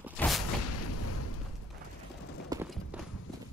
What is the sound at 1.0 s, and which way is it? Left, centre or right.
Explosion, left.